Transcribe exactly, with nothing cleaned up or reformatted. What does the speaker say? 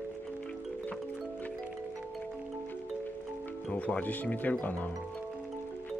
豆腐味しみてるかな。